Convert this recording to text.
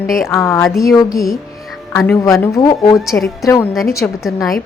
ఆ ఆదియోగి అనువనువు ఓ చరిత్ర ఉందని చెబుతున్నాయి.